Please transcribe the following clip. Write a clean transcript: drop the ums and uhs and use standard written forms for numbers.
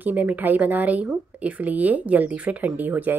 कि मैं मिठाई बना रही हूँ इसलिए जल्दी से ठंडी हो जाए।